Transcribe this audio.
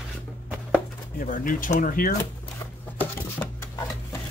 We have our new toner here.